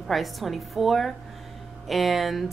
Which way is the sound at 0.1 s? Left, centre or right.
Centre.